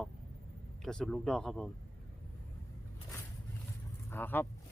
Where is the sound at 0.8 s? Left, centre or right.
Centre.